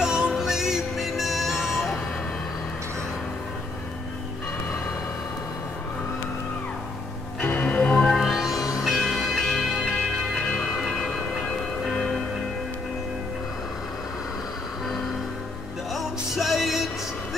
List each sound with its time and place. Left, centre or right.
0.0 s music: centre
7.6 s music: centre
8.1 s music: centre
10.8 s music: centre
15.9 s music: centre